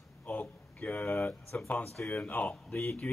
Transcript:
Och sen fanns det ju en, ja, det gick ju.